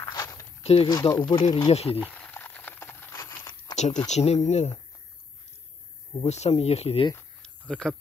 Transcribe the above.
ته دا اوبه ډېرې یخې دي، چېرته چینه مینه ده، اوبه سمې یخې دي. هغه کب.